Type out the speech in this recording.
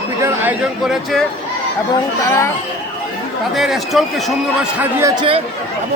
পিঠার আয়োজন করেছে এবং তারা তাদের স্টলকে সুন্দরভাবে সাজিয়েছে। এবং